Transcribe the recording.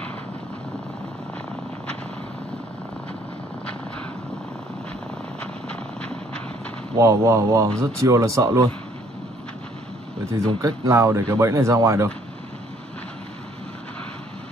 Wow, wow, wow, rất chiều là sợ luôn. Vậy thì dùng cách nào để cái bẫy này ra ngoài được?